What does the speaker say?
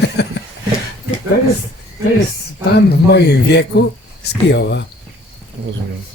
To jest pan w moim wieku z Kijowa. Rozumiem.